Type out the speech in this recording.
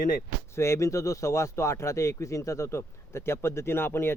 नाही. सोयाबीनचा जो सवा असतो 18 ते 21 इंचाचा होतो, तर त्या पद्धतीनं आपण या.